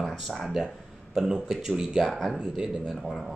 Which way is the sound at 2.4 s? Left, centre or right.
Centre.